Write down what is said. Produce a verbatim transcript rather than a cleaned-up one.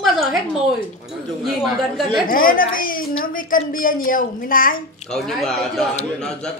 Bao giờ hết mồi. Nhìn gần gần hết mồi. Thế nó mới nó mới cân bia nhiều mới lái. Không, nhưng mà nó, nó rất.